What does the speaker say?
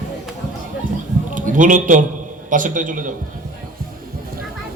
ভুল উত্তর, পাশেরটায় চলে যাও।